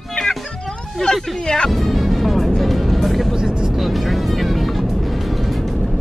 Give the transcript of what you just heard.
Don't me out. Oh, ¿por qué pusiste tu drink en mi?